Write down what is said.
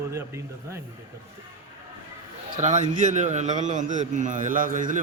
அப்படின்றது தான் எங்களுடைய கருத்து. சார், ஆனால் இந்திய லெவலில் வந்து எல்லா இதுலேயும்.